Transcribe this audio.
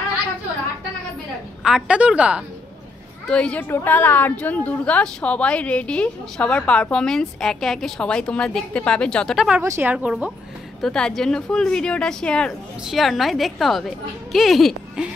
8টা দুর্গা। তো এই যে টোটাল 8 জন দুর্গা, সবাই রেডি, সবার পারফরমেন্স একে একে সবাই তোমরা দেখতে পাবে, যতটা পারবো শেয়ার করব। তো তার জন্য ফুল ভিডিওটা শেয়ার নয়, দেখতে হবে কি।